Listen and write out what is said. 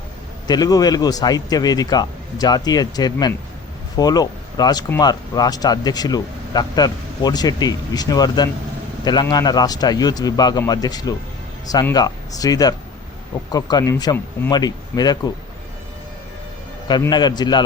తెలుగు వెలుగు సాహిత్య వేదిక జాతీయ చైర్మన్ పోలో రాజ్ కుమార్, రాష్ట్ర అధ్యక్షులు డాక్టర్ పోడిశెట్టి విష్ణువర్ధన్, తెలంగాణ రాష్ట్ర యూత్ విభాగం అధ్యక్షులు సంగ శ్రీధర్ ఒక్కొక్క నిమిషం ఉమ్మడి మెదక్, కరీంనగర్ జిల్లాల.